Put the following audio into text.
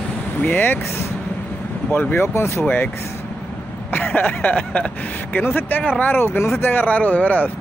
Mi ex volvió con su ex. Que no se te haga raro, que no se te haga raro, de veras.